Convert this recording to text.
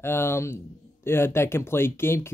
that can play GameCube.